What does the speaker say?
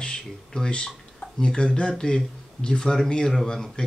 То есть не когда ты деформирован.